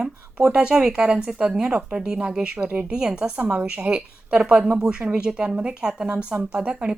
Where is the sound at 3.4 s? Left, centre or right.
Right.